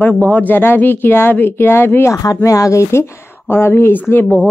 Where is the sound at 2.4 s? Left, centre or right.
Left.